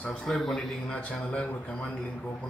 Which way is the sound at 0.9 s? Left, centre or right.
Centre.